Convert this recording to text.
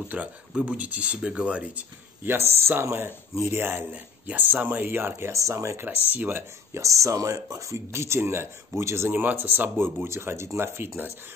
Утро вы будете себе говорить: я самая нереальная, я самая яркая, я самая красивая, я самая офигительная. Будете заниматься собой, будете ходить на фитнес.